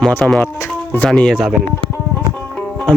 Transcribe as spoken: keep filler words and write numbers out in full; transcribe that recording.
মতামত জানিয়ে যাবেন।